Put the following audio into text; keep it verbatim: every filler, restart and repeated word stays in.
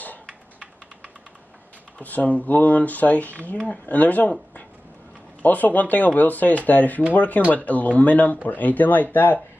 Put some glue inside here. And there's a also one thing I will say is that if you're working with aluminum or anything like that,